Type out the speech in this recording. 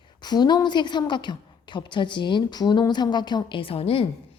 분홍색 삼각형, 겹쳐진 분홍 삼각형에서는.